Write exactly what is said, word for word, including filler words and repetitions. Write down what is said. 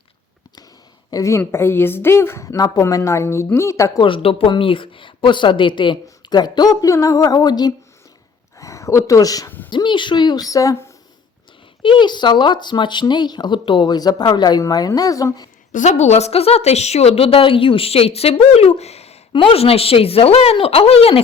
Він приїздив на поминальні дні, також допоміг посадити картоплю на городі. Отож, змішую все. І салат смачний готовий. Заправляю майонезом. Забула сказати, що додаю ще й цибулю, можна ще й зелену, але я не